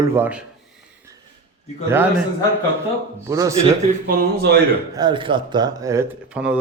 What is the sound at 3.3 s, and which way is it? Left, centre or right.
Speech, centre.